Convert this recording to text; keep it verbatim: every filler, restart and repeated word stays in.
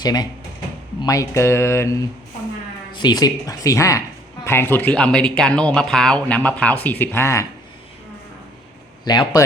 ใช่ไหม ไม่เกิน ประมาณ สี่สิบ สี่ห้า แพงสุดคืออเมริกาโน่มะพร้าวน้ำมะพร้าว สี่สิบห้า แล้วเปิด